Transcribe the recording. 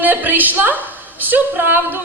Не прийшла, всю правду.